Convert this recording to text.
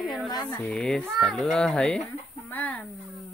Sí, saludos ahí. Mami.